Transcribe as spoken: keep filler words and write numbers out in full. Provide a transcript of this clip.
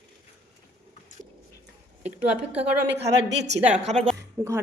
একটু অপেক্ষা করো, আমি খাবার দিচ্ছি। দাঁড়াও, খাবার। ঘর।